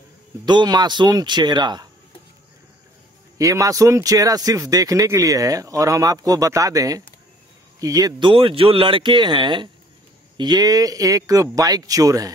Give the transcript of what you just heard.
दो मासूम चेहरा, ये मासूम चेहरा सिर्फ देखने के लिए है। और हम आपको बता दें कि ये दो जो लड़के हैं ये एक बाइक चोर हैं।